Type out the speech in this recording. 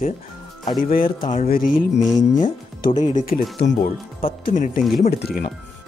അടിവയർ താഴ്വരയിൽ മേഞ്ഞ് തുടയിടുക്കിലെത്തുമ്പോൾ 10 മിനിറ്റെങ്കിലും എടുത്തിരിക്കണം.